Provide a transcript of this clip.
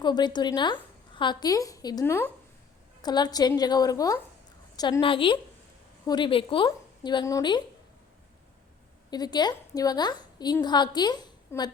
ಕೊಬ್ಬರಿ ತುರಿನ ಹಾಕಿ ಇದನ್ನು colour change ಆಗೋವರೆಗೂ ಚೆನ್ನಾಗಿ ಹುರಿಬೇಕು. ಇವಾಗ ನೋಡಿ, ಇದಕ್ಕೆ ಇವಾಗ ಹಿಂಗೆ ಹಾಕಿ. ಮತ್ತು.